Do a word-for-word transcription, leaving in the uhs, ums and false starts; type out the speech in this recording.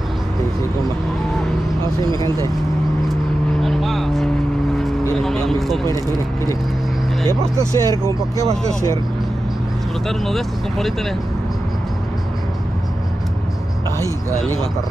Sí, sí, compa. Ah, sí, mi gente. Mire, mi compa, mire, mire, mire. ¿Qué vas a hacer, compa? ¿Qué vas a hacer? Disfrutar uno de estos, compa, ahorita. Ay, canijo, hasta.